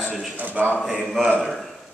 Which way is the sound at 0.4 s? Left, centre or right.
Right.